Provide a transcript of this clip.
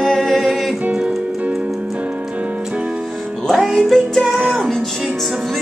Lay me down in sheets of